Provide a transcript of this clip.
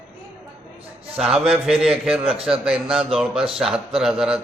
सहाव्या फेरी अखेर रक्षाताईंना जवळपास 76,000.